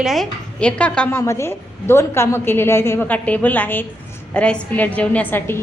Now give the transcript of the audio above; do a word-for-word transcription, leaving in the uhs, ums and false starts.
आहे. एका कामामध्ये दोन कामं केलेले आहेत. हे बघा, टेबल आहेत, राईस प्लेट जेवण्यासाठी.